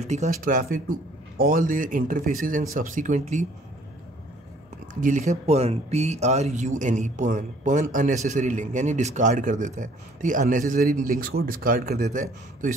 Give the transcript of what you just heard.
Multicast traffic to all their interfaces and subsequently, ये लिखा है prune, PRUNE, prune, prune unnecessary link, यानी discard कर देता है, ठीक है, अननेसेसरी लिंक्स को डिस्कार्ड कर देता है। तो।